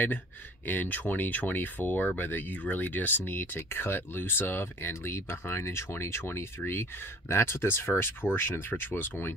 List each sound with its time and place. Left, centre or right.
0.7 s speech: left